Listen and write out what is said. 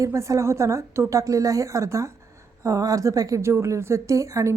मसाला होता ना तो टाकलेला आहे अर्धा, अर्धं पॅकेट जे उरलेलं होतं ते आणि.